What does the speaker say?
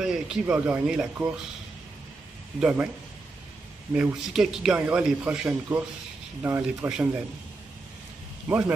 Qui va gagner la course demain, mais aussi qui gagnera les prochaines courses dans les prochaines années. Moi, je me